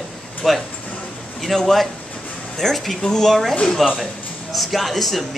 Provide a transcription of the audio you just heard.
But you know what? There's people who already love it. Scott, this is